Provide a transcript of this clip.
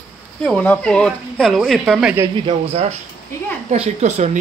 Jó napot! Hello, éppen megy egy videózás. Igen? Tessék köszönni.